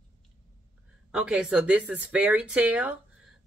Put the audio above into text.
Okay, so this is Fairy Tale.